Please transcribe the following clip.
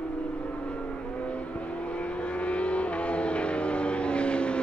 (no speech)